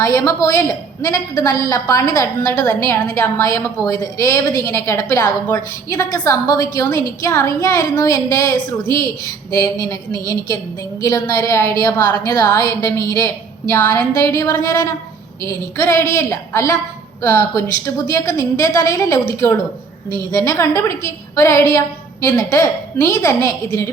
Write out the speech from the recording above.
അമ്മായിയമ്മ പോയല്ലോ, നിനക്കിട്ട് നല്ല പണി തന്നിട്ട് തന്നെയാണ് നിന്റെ അമ്മായിയമ്മ പോയത്. രേവതി ഇങ്ങനെ കിടപ്പിലാകുമ്പോൾ ഇതൊക്കെ സംഭവിക്കുമെന്ന് എനിക്ക് അറിയായിരുന്നു എന്റെ ശ്രുതി. ദേ നീ എനിക്ക് എന്തെങ്കിലും ഒന്നൊരു ഐഡിയ പറഞ്ഞതാ എന്റെ മീരെ. ഞാനെന്ത് ഐഡിയ പറഞ്ഞു തരാനാ? എനിക്കൊരു ഐഡിയ ഇല്ല. അല്ല, കുനിഷ്ട് ബുദ്ധിയൊക്കെ നിന്റെ തലയിലല്ലേ ഉദിക്കുള്ളൂ. നീ തന്നെ കണ്ടുപിടിക്ക് ഒരു ഐഡിയ. എന്നിട്ട് നീ തന്നെ ഇതിനൊരു